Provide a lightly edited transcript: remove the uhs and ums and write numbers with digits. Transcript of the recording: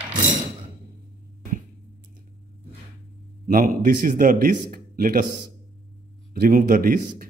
Now this is the disc. Let us remove the disc.